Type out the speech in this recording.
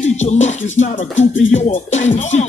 Teacher, look, it's not a groupie or a thing.